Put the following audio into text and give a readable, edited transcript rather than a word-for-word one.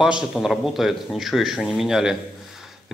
Пашет, он работает, ничего еще не меняли.